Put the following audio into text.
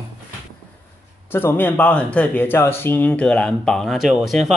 这种面包很特别，叫新英格兰堡。那就我先放。